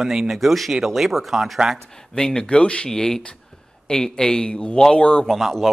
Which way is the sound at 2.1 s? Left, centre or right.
Centre.